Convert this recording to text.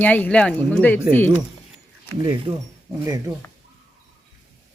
ยอีกแล้วนี่มึงได้ เลขดูเลขดูเลขดู